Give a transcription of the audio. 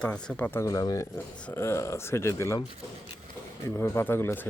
আছে, পাতাগুলো আমি ছেঁটে দিলাম। এইভাবে পাতাগুলো।